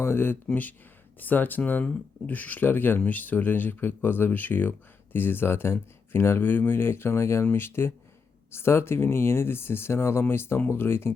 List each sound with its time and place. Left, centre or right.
0.0 s speech: left
1.2 s speech: left